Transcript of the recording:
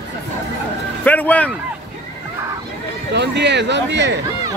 Ferwan. Son 10, son 10.